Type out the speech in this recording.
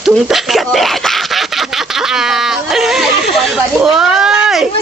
ถุงตั๊กแตน โอ้ย